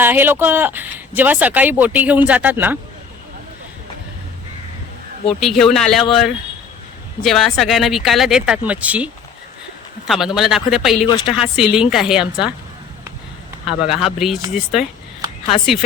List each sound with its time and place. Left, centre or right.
0.0 s speech: centre
5.4 s speech: centre
10.1 s speech: centre
13.7 s speech: centre